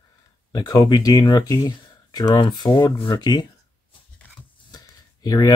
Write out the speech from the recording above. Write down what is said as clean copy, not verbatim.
Nakobe Dean rookie. Jerome Ford rookie. Here we